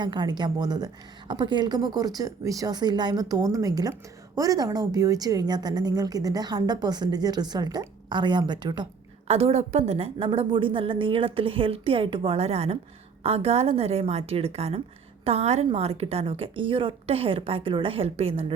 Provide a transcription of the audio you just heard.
ഞാൻ കാണിക്കാൻ പോകുന്നത്. അപ്പോൾ കേൾക്കുമ്പോൾ കുറച്ച് വിശ്വാസമില്ലായ്മ തോന്നുമെങ്കിലും ഒരു തവണ ഉപയോഗിച്ച് കഴിഞ്ഞാൽ തന്നെ നിങ്ങൾക്കിതിൻ്റെ 100% റിസൾട്ട് അറിയാൻ പറ്റും കേട്ടോ. അതോടൊപ്പം തന്നെ നമ്മുടെ മുടി നല്ല നീളത്തിൽ ഹെൽത്തി ആയിട്ട് വളരാനും അകാല നരയെ മാറ്റിയെടുക്കാനും താരൻ മാറിക്കിട്ടാനുമൊക്കെ ഈ ഒരു ഒറ്റ ഹെയർ പാക്കിലൂടെ ഹെൽപ്പ് ചെയ്യുന്നുണ്ട്.